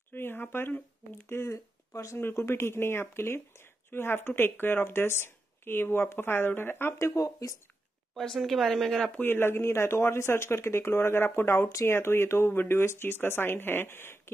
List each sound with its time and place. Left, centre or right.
0.1 s speech: left
7.0 s speech: left
8.1 s speech: centre
9.2 s speech: left